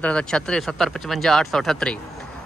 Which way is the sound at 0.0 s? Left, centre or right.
Centre.